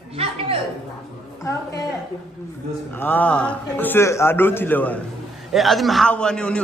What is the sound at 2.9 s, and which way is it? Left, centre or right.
A man's voice, centre.